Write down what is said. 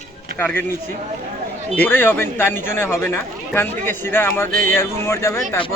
Target নিচ্ছি, উপরেই হবে, তার নিচনে হবে না। এখান থেকে সিধা আমাদের এয়ারগুল মোড় যাবে, তারপর।